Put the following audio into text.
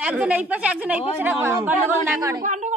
একজন এই পাশে একজন এই পাশে রাখবা, গন্ডগোল না করে।